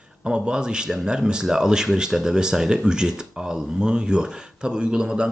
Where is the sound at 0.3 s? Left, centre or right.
Centre.